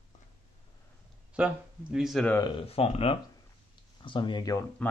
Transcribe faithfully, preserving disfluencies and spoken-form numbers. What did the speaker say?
Så vi sætter formlen op, som vi har gjort.